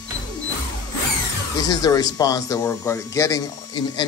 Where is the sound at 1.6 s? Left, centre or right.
Centre.